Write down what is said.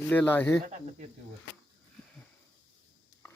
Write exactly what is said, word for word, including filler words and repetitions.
दिलेला आहे.